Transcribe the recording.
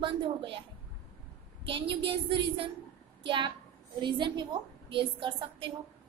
बंद हो गया है। Can you guess the reason? क्या आप रीज़न है वो गेस कर सकते हो?